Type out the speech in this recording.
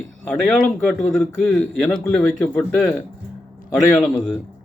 அடையாளம் காட்டுவதற்கு எனக்குள்ளே வைக்கப்பட்ட அடையாளம் அது.